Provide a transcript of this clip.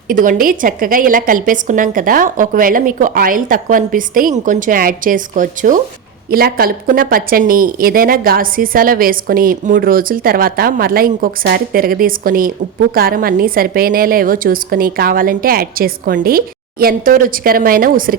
ఇదిగోండి, చక్కగా ఇలా కలిపేసుకున్నాం కదా. ఒకవేళ మీకు ఆయిల్ తక్కువ అనిపిస్తే ఇంకొంచెం యాడ్ చేసుకోవచ్చు. ఇలా కలుపుకున్న పచ్చడిని ఏదైనా గాజు సీసాలో వేసుకుని 3 రోజుల తర్వాత మరలా ఇంకొకసారి తిరగదీసుకొని ఉప్పు కారం అన్నీ సరిపోయినాయో లేవో చూసుకుని కావాలంటే యాడ్ చేసుకోండి. ఎంతో రుచికరమైన ఉసిరి.